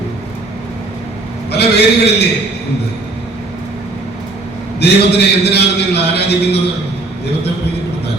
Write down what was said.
പല പേരുകളില്ലേ? ഉണ്ട്. ദൈവത്തിനെ എന്തിനാണ് നിങ്ങൾ ആരാധിക്കുന്നത്? ദൈവത്തെ പ്രീതിപ്പെടുത്താൻ.